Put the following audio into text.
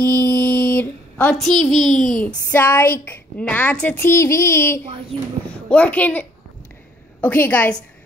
A TV. Psych, not a TV. Working. Okay, guys.